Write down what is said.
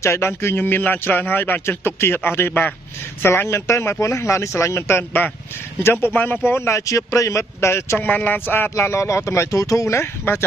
ចៃដន្យគឺខ្ញុំមានឡានច្រើនហើយបាទអញ្ចឹងទុកទីអត់អស់ទេបាទស្រឡាញ់មែនតើបងប្អូនណាឡាននេះស្រឡាញ់មែនតើបាទអញ្ចឹងពុកម៉ែបងប្អូនដែលជាប្រិយមិត្តដែលចង់បានឡានស្អាតឡានល្អៗតម្លៃធូរធូរណាបាទ។